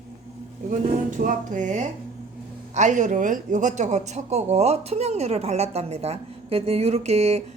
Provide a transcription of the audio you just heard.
이거는 조합토에 안료를 이것저것 섞고 투명유를 발랐답니다. 그래서 이렇게.